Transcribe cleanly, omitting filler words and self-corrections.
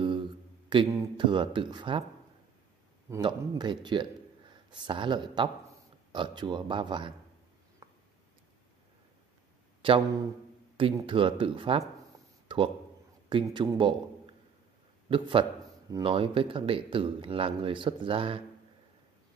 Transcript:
Kinh Thừa Tự Pháp ngẫm về chuyện xá lợi tóc ở chùa Ba Vàng. Trong Kinh Thừa Tự Pháp thuộc Kinh Trung Bộ, Đức Phật nói với các đệ tử là người xuất gia.